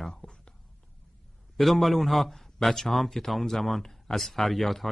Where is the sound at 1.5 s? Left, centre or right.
Centre.